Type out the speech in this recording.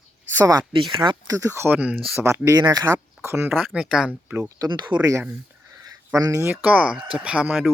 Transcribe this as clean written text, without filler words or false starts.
สวัสดีครับทุกๆคน สวัสดีนะครับ คนรักในการปลูกต้นทุเรียน วันนี้ก็จะพามาดู